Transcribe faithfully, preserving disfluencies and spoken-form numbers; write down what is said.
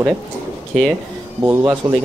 করে খেয়ে বলবো আসলে।